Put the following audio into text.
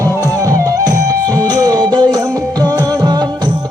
സൂര്യോദയം കാണാൻ.